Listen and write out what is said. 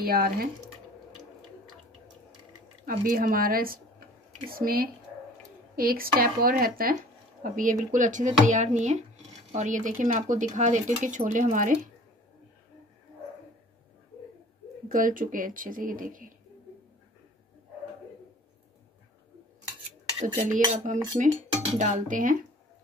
तैयार हैं। अभी हमारा इसमें एक स्टेप और रहता है। अभी ये बिल्कुल अच्छे से तैयार नहीं है। और ये देखिए, मैं आपको दिखा देती हूँ कि छोले हमारे गल चुके हैं अच्छे से, ये देखिए। तो चलिए अब हम इसमें डालते हैं।